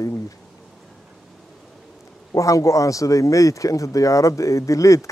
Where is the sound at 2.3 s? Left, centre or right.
Left.